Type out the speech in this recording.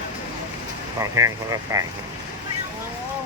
ของแห้งคนละฝั่งครับ